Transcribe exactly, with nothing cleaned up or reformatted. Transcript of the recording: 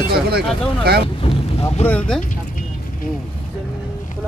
काय? अपुरं आहे ते. हम्म.